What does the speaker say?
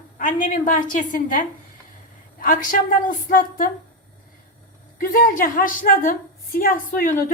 Annemin bahçesinden. Akşamdan ıslattım. Güzelce haşladım. Siyah suyunu.